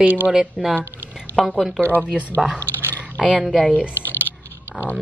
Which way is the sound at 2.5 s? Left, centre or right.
Left.